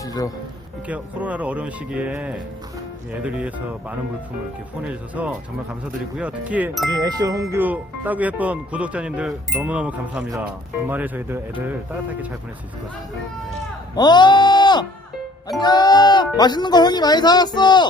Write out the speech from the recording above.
시죠. 이렇게 코로나로 어려운 시기에 애들 위해서 많은 물품을 이렇게 후원해 주셔서 정말 감사드리고요. 특히 우리 액션 홍규 따귀 햇번 구독자님들 너무너무 감사합니다. 연말에 저희들 애들 따뜻하게 잘 보낼 수 있을 것 같습니다. 네. 어! 안녕! 맛있는 거 형이 많이 사왔어!